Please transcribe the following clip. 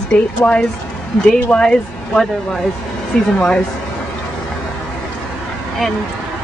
Date-wise, day-wise, weather-wise, season-wise. And